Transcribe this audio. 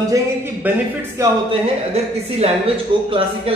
समझेंगे कि बेनिफिट्स क्या होते हैं अगर किसी लैंग्वेज को क्लासिकल।